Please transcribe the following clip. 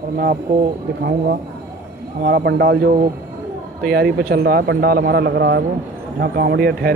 और मैं आपको दिखाऊंगा हमारा पंडाल जो वो तैयारी पे चल रहा है, पंडाल हमारा लग रहा है वो, जहाँ कांवड़िया ठहरे।